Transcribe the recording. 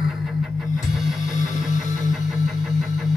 (no speech)